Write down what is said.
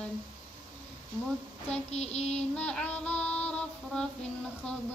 متكئين على رفرف خضر.